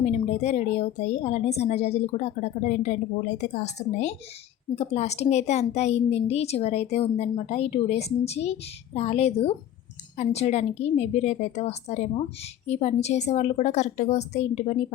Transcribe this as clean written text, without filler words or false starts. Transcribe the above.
మినుములు అయితే రెడీ అవుతాయి. అలానే సన్నజాజులు కూడా అక్కడక్కడ రెండు రెండు పూలు అయితే కాస్తున్నాయి. ఇంకా ప్లాస్టింగ్ అయితే అంతా అయ్యిందండి. చివరైతే ఉందన్నమాట. ఈ 2 డేస్ నుంచి రాలేదు పని చేయడానికి. మేబీ రేపైతే వస్తారేమో. ఈ పని చేసే వాళ్ళు కూడా కరెక్ట్గా వస్తే ఇంటి పని.